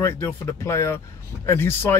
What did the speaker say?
Great deal for the player, and he's signed.